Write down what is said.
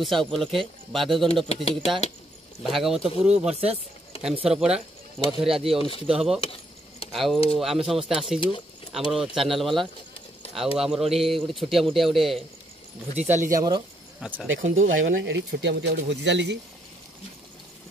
ଉଷା ଉପଲକ୍ଷେ ବାଦଦଣ୍ଡ ପ୍ରତିଯୋଗିତା ଭାଗବତପୁର ଭର୍ସେସ୍ ହେମସରପଡ଼ା ମଧ୍ୟରେ ଆଜି ଅନୁଷ୍ଠିତ ହେବ। ଆଉ ଆମେ ସମସ୍ତେ ଆସିଛୁ ଆମର ଚ୍ୟାନେଲ ବାଲା। ଆଉ ଆମର ଏଠି ଗୋଟେ ଛୋଟିଆ ମୋଟିଆ ଗୋଟେ ଭୋଜି ଚାଲିଛି ଆମର। ଦେଖନ୍ତୁ ଭାଇମାନେ, ଏଠି ଛୋଟିଆ ମୋଟିଆ ଗୋଟେ ଭୋଜି ଚାଲିଛି।